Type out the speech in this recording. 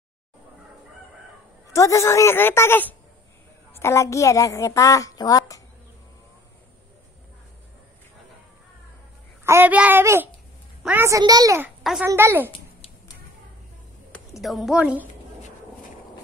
Tuh ada suaranya kereta guys. Sebentar lagi ada kereta lewat. Ayo Bi, ayo Bi. Mana sandalnya? Ada sandalnya. Dombo nih.